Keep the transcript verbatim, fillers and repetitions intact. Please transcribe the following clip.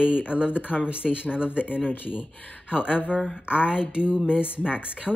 I love the conversation. I love the energy. However, I do miss Max Keller.